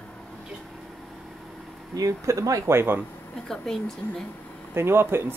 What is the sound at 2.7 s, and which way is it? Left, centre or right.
Speech, right.